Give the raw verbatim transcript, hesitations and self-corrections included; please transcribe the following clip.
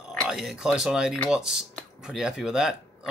Oh yeah, close on eighty watts. Pretty happy with that.